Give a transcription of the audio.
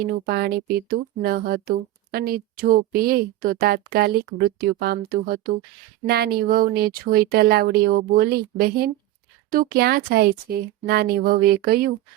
નું પાણી પીતું ન હતું અને જો પીએ તો તાત્કાલિક મૃત્યુ પામતું હતું. નાની વહુને જોઈ તલાવડીઓ બોલી, બહેન, તું ક્યાં જાય છે? નાની વહુએ કહ્યું.